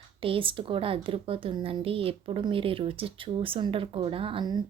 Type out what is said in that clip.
Taste కూడా అదిరిపోతుందండి. ఎప్పుడు మీరు ఈ రుచి చూసుండరు కూడా. అంత.